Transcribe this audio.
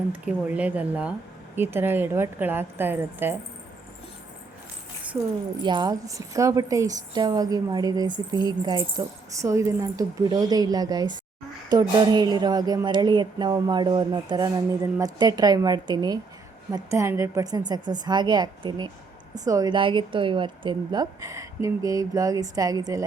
ಒಳ್ಳೆಯದಲ್ಲ, ಈ ಥರ ಎಡವಟ್ಟುಗಳಾಗ್ತಾ ಇರುತ್ತೆ. ಸೊ ಯಾವುದು ಸಿಕ್ಕಾಪಟ್ಟೆ ಇಷ್ಟವಾಗಿ ಮಾಡಿದ ರೆಸಿಪಿ ಹಿಂಗಾಯಿತು. ಸೊ ಇದನ್ನಂತೂ ಬಿಡೋದೇ ಇಲ್ಲ ಗೈಸ್. ದೊಡ್ಡವ್ರು ಹೇಳಿರೋ ಹಾಗೆ ಮರಳಿ ಯತ್ನವ ಮಾಡು ಅನ್ನೋ ಥರ ನಾನು ಇದನ್ನು ಮತ್ತೆ ಟ್ರೈ ಮಾಡ್ತೀನಿ, ಮತ್ತೆ 100% ಸಕ್ಸಸ್ ಹಾಗೇ ಆಗ್ತೀನಿ. ಸೊ ಇದಾಗಿತ್ತು ಇವತ್ತಿನ ಬ್ಲಾಗ್. ನಿಮಗೆ ಈ ಬ್ಲಾಗ್ ಇಷ್ಟ ಆಗಿದ್ರೆ.